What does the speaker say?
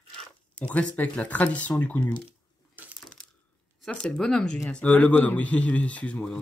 On respecte la tradition du cougnou. Ça, c'est le bonhomme, Julien. Le bonhomme, oui, excuse-moi.